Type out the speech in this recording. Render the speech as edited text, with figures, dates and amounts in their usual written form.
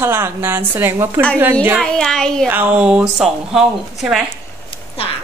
ลากนานแสดงว่าเพื่อนๆเยอะ เอา2 ห้องใช่ไหม สาม